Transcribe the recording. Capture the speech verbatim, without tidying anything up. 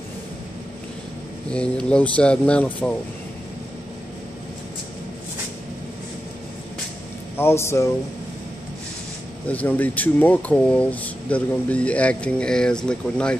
And your low side manifold. Also, there's gonna be two more coils that are gonna be acting as liquid nitrogen.